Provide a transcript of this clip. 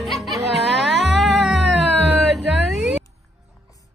Wow, Johnny.